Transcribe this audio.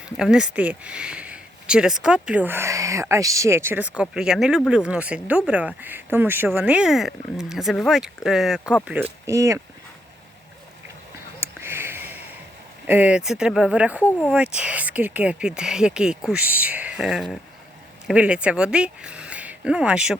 Внести через каплю, а ще через каплю я не люблю вносити добрива, тому що вони забивають каплю. І це треба вираховувати, скільки під який кущ виллється води. Ну, а щоб